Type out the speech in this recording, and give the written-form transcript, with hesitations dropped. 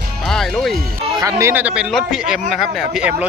ไปลุย คันนี้น่าจะเป็นรถ PM นะครับเนี่ย PM.